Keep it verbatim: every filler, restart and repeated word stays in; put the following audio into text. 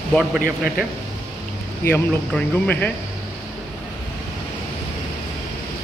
बहुत बढ़िया फ्लैट है। ये हम लोग ड्राइंग रूम में है।